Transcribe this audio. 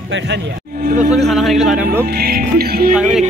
बैठा नहीं है। तो दोस्तों भी खाना खाने के लिए जा रहे हैं हम लोग। खाने में।